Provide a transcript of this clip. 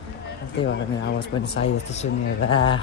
त्यही भएर मेरो आवाज पनि साई जस्तो सुन्ने होला।